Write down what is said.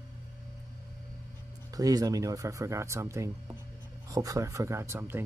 Please let me know if I forgot something. Hopefully I forgot something.